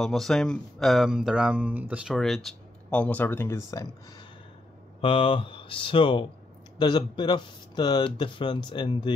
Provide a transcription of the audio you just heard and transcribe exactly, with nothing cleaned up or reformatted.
Almost same. Um, the RAM, the storage, almost everything is the same. Uh, so there's a bit of the difference in the